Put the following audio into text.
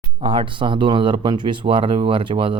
8/6/2025, वार रविवारचे बाजार.